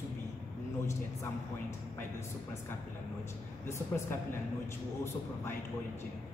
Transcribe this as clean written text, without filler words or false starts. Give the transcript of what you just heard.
To be notched at some point by the suprascapular notch. The suprascapular notch will also provide origin